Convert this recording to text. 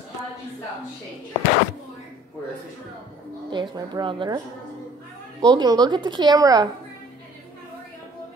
There's my brother. Logan, look at the camera.